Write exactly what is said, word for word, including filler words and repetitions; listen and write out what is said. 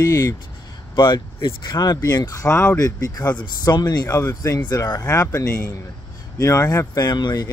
But it's kind of being clouded because of so many other things that are happening. You know, I have family.